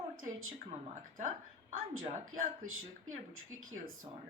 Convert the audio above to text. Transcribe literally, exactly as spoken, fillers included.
Ortaya çıkmamakta, ancak yaklaşık bir buçuk iki yıl sonra.